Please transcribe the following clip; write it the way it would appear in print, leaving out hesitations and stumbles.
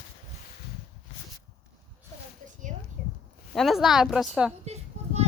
Що там хтось є вообще? Я не знаю просто. Ну ти ж в підвалі.